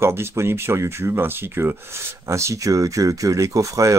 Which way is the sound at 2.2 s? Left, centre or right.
Right.